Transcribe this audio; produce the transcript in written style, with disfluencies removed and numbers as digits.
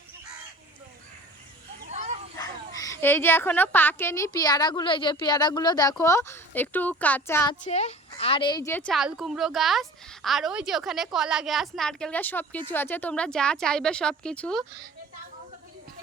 এই যে এখনো পাকেনি পেয়ারাগুলো, এই যে পেয়ারাগুলো দেখো একটু কাঁচা আছে। আর এই যে চাল কুমড়ো গাছ, আর ওই যে ওখানে কলা গাছ, নারকেল গাছ সব কিছু আছে। তোমরা যা চাইবে সব কিছু।